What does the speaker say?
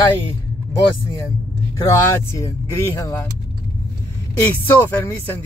Bosnien, Kroatien, Griechenland. Ich so vermisse.